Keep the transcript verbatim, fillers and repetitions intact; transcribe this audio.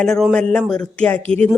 റൂമെല്ലാം വൃത്തിയാക്കിയിട്ട് ഇന്ന്.